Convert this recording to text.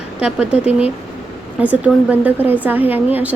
त्या पद्धतीने याचं तोंड बंद करायचं आहे आणि अशा.